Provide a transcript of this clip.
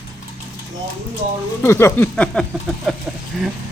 รอลุ้นรอลุ้น ลุ้น